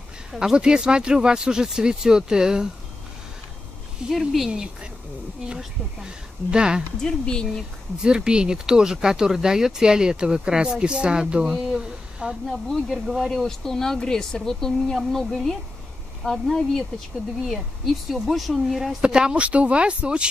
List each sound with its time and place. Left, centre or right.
0.3 s speech: centre
4.1 s speech: centre
5.6 s speech: centre
7.0 s speech: centre
8.0 s speech: centre
12.6 s speech: centre
13.3 s speech: centre
18.1 s speech: centre
18.9 s speech: centre